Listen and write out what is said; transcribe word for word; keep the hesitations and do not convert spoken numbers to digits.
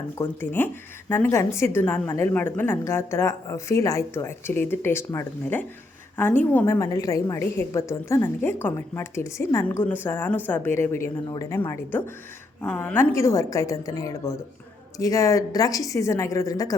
ಅಂದ್ಕೊತೀನಿ. ನನಗೆ ಅನಿಸಿದ್ದು, ನಾನು ಮನೇಲಿ ಮಾಡಿದ್ಮೇಲೆ ನನಗೆ ಆ ಥರ ಫೀಲ್ ಆಯಿತು ಆ್ಯಕ್ಚುಲಿ ಇದು ಟೇಸ್ಟ್ ಮಾಡಿದ್ಮೇಲೆ. ನೀವು ಒಮ್ಮೆ ಮನೇಲಿ ಟ್ರೈ ಮಾಡಿ ಹೇಗೆ ಬಂತು ಅಂತ ನನಗೆ ಕಾಮೆಂಟ್ ಮಾಡಿ ತಿಳಿಸಿ. ನನಗೂ ಸಹ, ನಾನು ಸಹ ಬೇರೆ ವಿಡಿಯೋನ ನೋಡೇ ಮಾಡಿದ್ದು. ನನಗಿದು ವರ್ಕ್ ಆಯ್ತು ಅಂತಲೇ ಹೇಳ್ಬೋದು. ಈಗ ದ್ರಾಕ್ಷಿ ಸೀಸನ್ ಆಗಿರೋದ್ರಿಂದ.